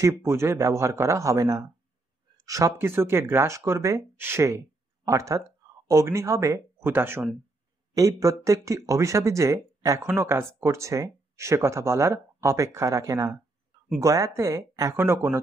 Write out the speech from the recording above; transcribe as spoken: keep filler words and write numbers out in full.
শিব পুজোয় ব্যবহার করা হবে না। সব কিছুকে গ্রাস করবে সে, অর্থাৎ অগ্নি হবে হুতাশন। এই প্রত্যেকটি অভিশাপই যে এখনও কাজ করছে সে কথা বলার অপেক্ষা রাখে না। গয়াতে এখনও কোনো।